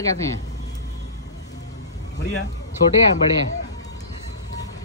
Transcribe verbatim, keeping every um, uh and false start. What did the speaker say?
कैसे हैं? बढ़िया। छोटे हैं बड़े हैं?